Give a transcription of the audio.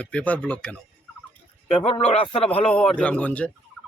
Paper block কেন? Paper block রাস্তাটা ভালো হওয়ার জন্য। গ্রামগঞ্জে।